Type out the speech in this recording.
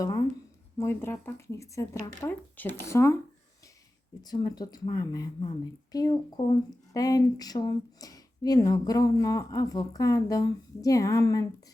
Mój drapak nie chce drapać, czy co? I co my tu mamy? Mamy piłkę, tęczu, winogrono, awokado, diament.